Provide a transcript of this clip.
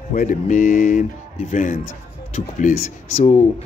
where the main event took place. So.